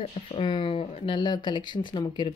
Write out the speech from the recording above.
நல்ல கலெக்ஷன்ஸ் நமக்கு இருக்கும்.